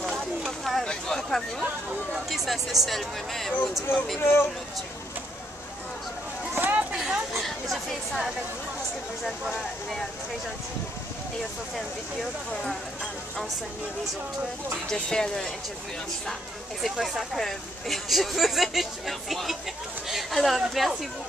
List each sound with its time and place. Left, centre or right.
0.5 s a sound: centre
0.8 s speech: centre
1.6 s speech: right
2.2 s speech: centre
4.2 s speech: left
6.5 s a sound: right
7.0 s a sound: centre
7.4 s chatter: centre
11.7 s speech: centre
14.9 s speech: centre
16.8 s speech: centre